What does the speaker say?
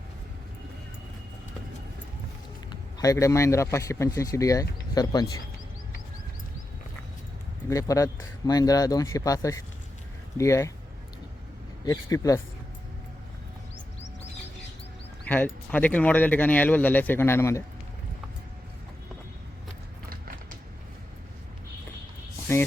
हा इकडे Mahindra 585 DI sarpanch. इकडे परत महिंद्रा 265 DI XP plus. हा देखील मॉडेल या ठिकाणी अवेलेबल झाला आहे सेकंड हँडमध्ये. आणि.